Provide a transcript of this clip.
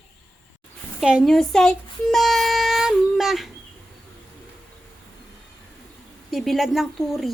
Can you say, "Mama"? Bibilad ng turi.